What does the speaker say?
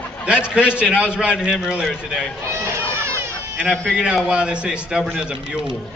That's Christian. I was riding him earlier today. And I figured out why they say stubborn as a mule.